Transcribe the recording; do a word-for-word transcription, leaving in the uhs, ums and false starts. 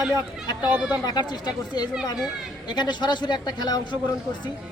আমি একটা অবদান রাখার চেষ্টা করছি। এই জন্য আমি এখানে সরাসরি একটা খেলায় অংশগ্রহণ করছি।